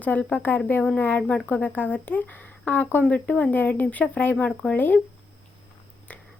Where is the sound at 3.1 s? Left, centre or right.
Left.